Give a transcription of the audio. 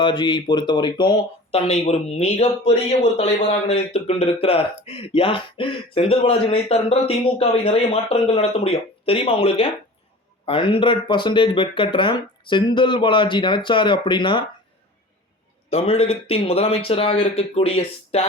பாலாஜியை பொறுத்த வரைக்கும் தன்னை ஒரு மிகப்பெரிய ஒரு தலைவராக நினைத்துக் கொண்டிருக்கிறார். செந்தில் பாலாஜி நினைத்தார் என்றால் திமுகவை நிறைய மாற்றங்கள் நடத்த முடியும். தெரியுமா உங்களுக்கு? 100% பெட் கட்டுறேன். செந்தில் பாலாஜி நினைச்சாரு அப்படின்னா தமிழகத்தின் முதலமைச்சராக இருக்கக்கூடிய